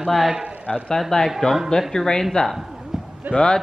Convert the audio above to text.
Leg, outside leg. Don't lift your reins up. Good.